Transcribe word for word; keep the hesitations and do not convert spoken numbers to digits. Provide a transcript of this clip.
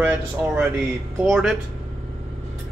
Is already ported.